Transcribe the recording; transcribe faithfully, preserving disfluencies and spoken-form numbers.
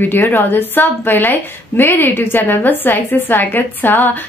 Video र हजुर सबैलाई मेरो युट्युब च्यानलमा स्वागत स्वागत छ।